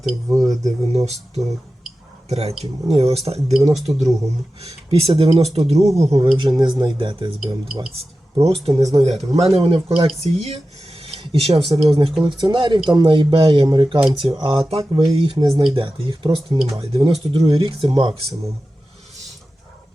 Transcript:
В 93-му. Ні, 92-му. Після 92-го ви вже не знайдете SBM 20. Просто не знайдете. В мене вони в колекції є. І ще в серйозних колекціонерів, там на eBay, американців, а так ви їх не знайдете, їх просто немає. 92-й рік — це максимум.